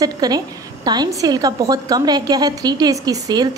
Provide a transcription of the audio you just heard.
करें। Time cell का बहुत कम रह गया है, 3 डेज़ की सेल।